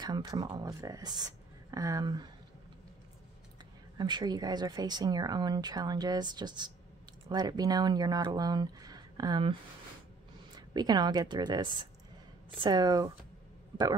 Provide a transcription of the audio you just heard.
Come from all of this. I'm sure you guys are facing your own challenges. Just let it be known you're not alone. We can all get through this. So, but